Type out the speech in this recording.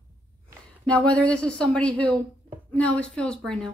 Now, whether this is somebody who, no, this feels brand new.